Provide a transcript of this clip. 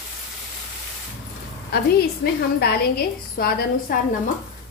अभी इसमें हम डालेंगे स्वाद अनुसार नमक।